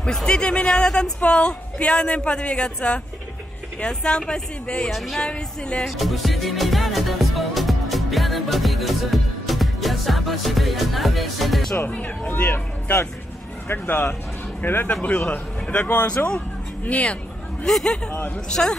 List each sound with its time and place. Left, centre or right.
0.0 s speech: centre
5.2 s speech: centre
5.9 s music: centre
11.9 s speech: left
15.0 s speech: left
17.6 s speech: centre
18.1 s speech: left
18.5 s speech: centre